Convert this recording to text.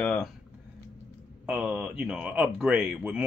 You know, upgrade with more.